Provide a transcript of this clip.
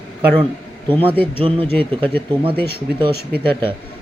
কারণ তোমাদের জন্য যেহেতু কাজে তোমাদের সুবিধা অসুবিধাটা।